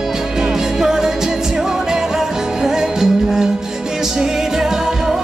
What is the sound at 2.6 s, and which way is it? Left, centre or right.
Music, centre.